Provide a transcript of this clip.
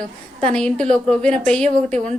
తన ఇంటిలో క్రొవ్విన పెయ్య ఒకటి.